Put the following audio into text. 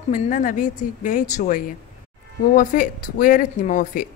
إن أنا بيتي بعيد شوية، ووافقت ويا ريتني ما وافقت.